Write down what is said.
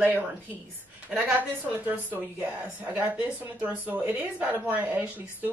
Layering piece. And I got this from the thrift store, you guys. I got this from the thrift store. It is by the brand Ashley Stewart.